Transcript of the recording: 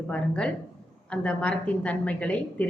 பாருங்கள். அந்த மரத்தின் தன்மைகளை.